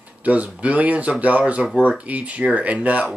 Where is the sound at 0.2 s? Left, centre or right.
Right.